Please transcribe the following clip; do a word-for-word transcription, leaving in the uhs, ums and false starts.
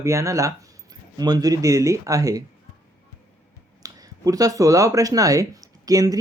अभियानाला मंजुरी दिलेली आहे. पुढचा सोळावा प्रश्न आहे, केंद्रीय.